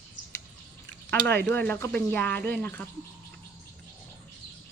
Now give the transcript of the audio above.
อร่อยด้วยแล้วก็เป็นยาด้วยนะครับ